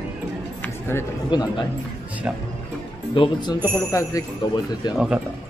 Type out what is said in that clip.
エスカレーター、ここ何階？知らん。動物のところから出てきたと覚えててよ。分かった。